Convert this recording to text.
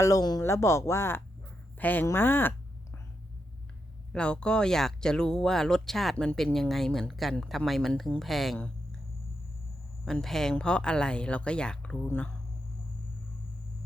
ลงแล้วบอกว่าแพงมาก เราก็อยากจะรู้ว่ารสชาติมันเป็นยังไงเหมือนกันทำไมมันถึงแพง มันแพงเพราะอะไรเราก็อยากรู้เนาะ